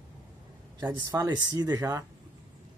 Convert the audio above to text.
Já desfalecida já.